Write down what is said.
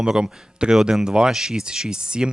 Номером 312 667.